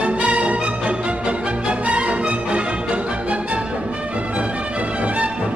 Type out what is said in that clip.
(no speech)